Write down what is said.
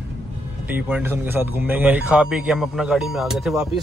T point से उनके साथ घूमेंगे। खा पी के हम अपना गाड़ी में आ गए थे वापिस।